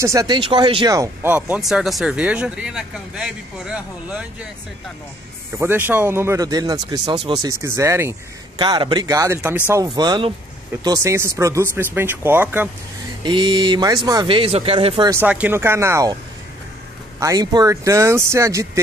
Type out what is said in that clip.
Você atende qual região? Ó, ponto certo da cerveja. Londrina, Cambé, Ibiporã, Rolândia e Sertanópolis. Eu vou deixar o número dele na descrição se vocês quiserem. Cara, obrigado, ele tá me salvando. Eu tô sem esses produtos, principalmente Coca. E mais uma vez eu quero reforçar aqui no canal a importância de ter.